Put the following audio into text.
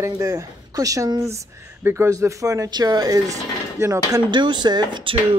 The cushions, because the furniture is, you know, conducive to